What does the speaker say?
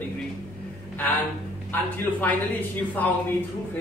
Degree. And until finally she found me through.